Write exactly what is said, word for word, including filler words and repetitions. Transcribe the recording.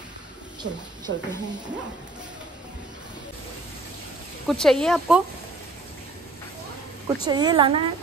चलो चलते हैं। कुछ चाहिए आपको? कुछ चाहिए, लाना है?